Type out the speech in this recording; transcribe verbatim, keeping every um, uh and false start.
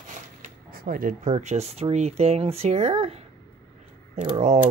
So I did purchase three things here. They were all